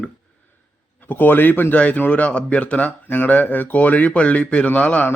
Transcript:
അപ്പോൾ കോലഴി പഞ്ചായത്തിനോടൊരു അഭ്യർത്ഥന, ഞങ്ങളുടെ കോലഴി പള്ളി പെരുന്നാളാണ്.